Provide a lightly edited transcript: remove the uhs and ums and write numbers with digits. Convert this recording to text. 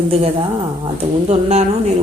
ఉంది కదా, అంతకుముందు ఉన్నాను నేను.